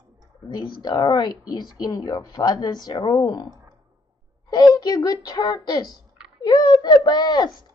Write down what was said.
This door is in your father's room. Thank you, good tortoise. You're the best.